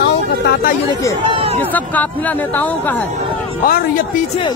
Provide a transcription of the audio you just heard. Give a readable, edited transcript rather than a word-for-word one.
का तांता, ये देखिए, ये सब काफिला नेताओं का है। और ये पीछे।